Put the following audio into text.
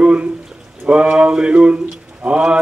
فاضل.